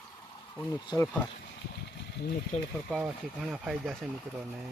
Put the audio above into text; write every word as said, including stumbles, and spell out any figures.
Unique sulphur unique sulphur પાવાથી ઘણા ફાયદા છે મિત્રો. અને.